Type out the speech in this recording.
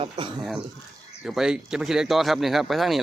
แม่นเดี๋ยวไปเก็บผักขี้เหล็กต่อครับนี่ครับไปทางนี้